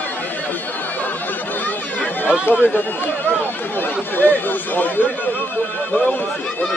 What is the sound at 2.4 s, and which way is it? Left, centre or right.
Speech, left.